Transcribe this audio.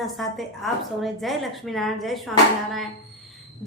સાથે આપ સૌને જય લક્ષ્મીનારાયણ, જય સ્વામિનારાયણ.